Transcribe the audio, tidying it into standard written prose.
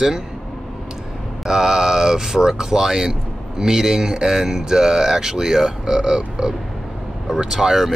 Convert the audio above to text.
For a client meeting and actually a retirement.